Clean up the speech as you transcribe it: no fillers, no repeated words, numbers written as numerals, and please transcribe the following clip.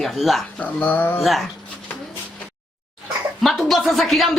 আছে, যা। আল্লাহ। যা। মাতুব্বর চাচা কিরাম।